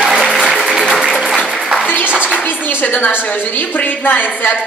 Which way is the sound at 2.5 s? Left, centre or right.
Left.